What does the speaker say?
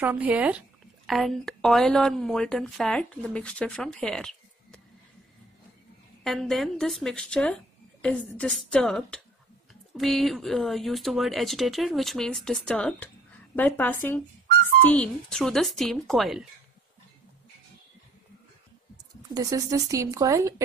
From here, and oil or molten fat, the mixture from here. And then this mixture is disturbed. We use the word agitated, which means disturbed, by passing steam through the steam coil. This is the steam coil.